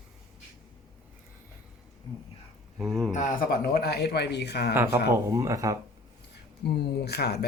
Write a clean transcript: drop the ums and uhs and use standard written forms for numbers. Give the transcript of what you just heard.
อืม Spot Note RSYB ครับ อ่าครับผมอ่ะครับ ขาด